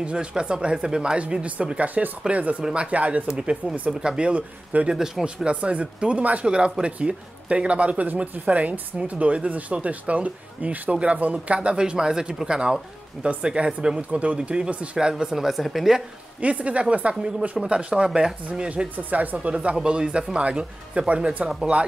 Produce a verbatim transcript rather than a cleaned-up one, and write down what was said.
De notificação para receber mais vídeos sobre caixinha surpresa, sobre maquiagem, sobre perfume, sobre cabelo, teoria das conspirações e tudo mais que eu gravo por aqui. Tenho gravado coisas muito diferentes, muito doidas, estou testando e estou gravando cada vez mais aqui pro canal. Então, se você quer receber muito conteúdo incrível, se inscreve, você não vai se arrepender. E se quiser conversar comigo, meus comentários estão abertos e minhas redes sociais são todas arroba Luiz F Magno. Você pode me adicionar por lá.